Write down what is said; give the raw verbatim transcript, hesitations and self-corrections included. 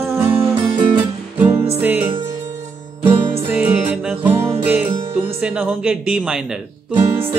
तुमसे तुमसे न होंगे, तुमसे न होंगे डी मायनर, तुमसे.